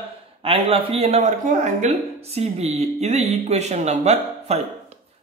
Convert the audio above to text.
Angle of இ என்னவா இருக்கும்? Angle CBE. இது ஈக்குவேஷன் நம்பர் 5.